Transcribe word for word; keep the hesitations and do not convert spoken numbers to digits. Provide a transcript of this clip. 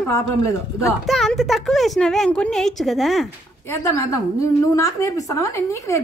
Problem లేదు. ఇదో అత్త అంత తక్కువ వేసినావే, ఇంకొన్ని వేయచ్చు కదా. వేద్దాం వేద్దాం. నువ్వు నాకు నేర్పిస్తావా, నేను నీకు నేర్పిస్తాను.